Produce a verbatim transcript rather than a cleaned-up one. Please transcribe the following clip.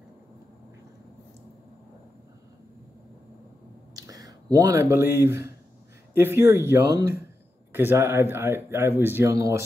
One, I believe, if you're young, 'cause I, I, I, I was young also.